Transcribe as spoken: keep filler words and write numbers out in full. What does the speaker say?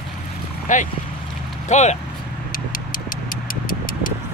Hey, Coda.